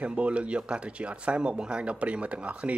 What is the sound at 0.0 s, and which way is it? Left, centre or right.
Speech, right.